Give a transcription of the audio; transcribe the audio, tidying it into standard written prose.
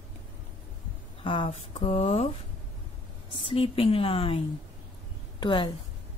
Half curve, sleeping line. 12.